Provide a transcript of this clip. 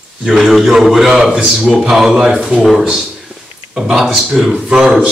Yo, yo, yo, what up? This is Willpower Lifeforce. About to spit a verse.